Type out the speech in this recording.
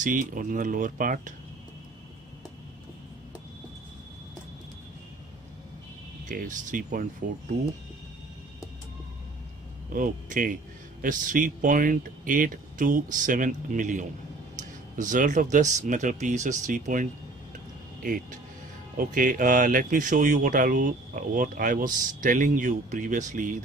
See on the lower part. Okay, it's 3.42. Okay, it's 3.827 milliohm. Result of this metal piece is 3.8. Okay, let me show you what I was telling you previously.